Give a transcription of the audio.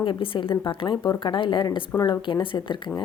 எப்படி செய்யுதுன்னு பார்க்கலாம். இப்போ ஒரு கடாயில் 2 ஸ்பூன் அளவுக்கு எண்ணெய் சேர்த்துருக்குங்க.